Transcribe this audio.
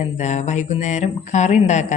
വൈകുന്നേരം കറി ഉണ്ടാക്കാൻ.